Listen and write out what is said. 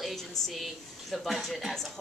Agency, the budget as a whole.